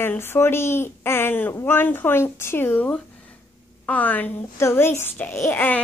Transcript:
And 40 and 1.2 on the race day.